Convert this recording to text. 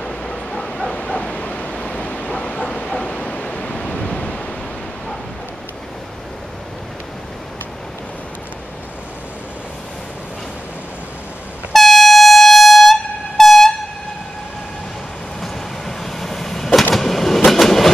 (no speech)